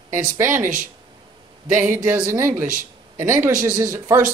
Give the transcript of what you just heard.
in Spanish than he does in English. And English is his first